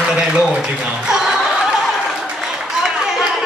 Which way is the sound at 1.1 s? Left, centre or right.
Centre.